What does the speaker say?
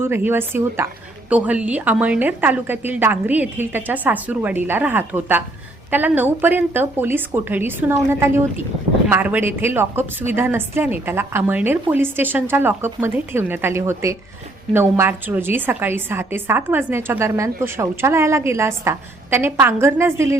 रहिवासी होता. तो हल्ली अमळनेर तालुक्यातील डांगरी येथील त्याच्या सासूरवाडीला राहत होता. त्याला 9पर्यंत पोलीस कोठडी सुनावण्यात आली होती. मारवड येथे लॉकअप सुविधा नसल्याने त्याला अमळनेर पोलीस स्टेशनच्या लॉकअपमध्ये ठेवण्यात आले होते. 9 मार्च रोजी सकाळी 6 ते 7 वाजण्याच्या दरम्यान तो शौचालयाला गेला असता त्याने पांघरण्यास दिलेल्या